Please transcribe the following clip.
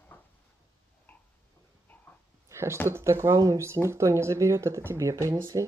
А что ты так волнуешься? Никто не заберет, это тебе принесли.